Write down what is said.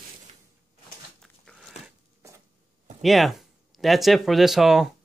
Yeah, that's it for this haul.